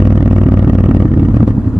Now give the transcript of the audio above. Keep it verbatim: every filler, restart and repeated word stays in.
(no speech)